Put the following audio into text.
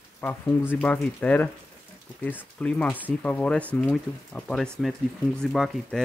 Para fungos e bactérias, porque esse clima assim favorece muito o aparecimento de fungos e bactérias.